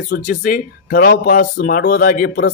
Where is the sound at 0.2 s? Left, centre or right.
Left.